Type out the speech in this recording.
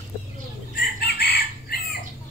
(no speech)